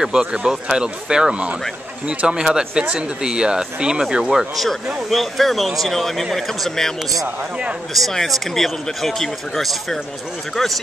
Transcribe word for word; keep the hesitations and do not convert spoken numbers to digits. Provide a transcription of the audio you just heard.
Your book are both titled Pheromone. Right. Can you tell me how that fits into the uh, theme of your work? Sure. Well, pheromones, you know, I mean, when it comes to mammals, the science can be a little bit hokey with regards to pheromones, but with regards to